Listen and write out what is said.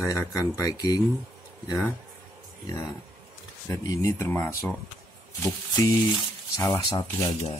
Saya akan packing ya. Dan ini termasuk bukti salah satu saja.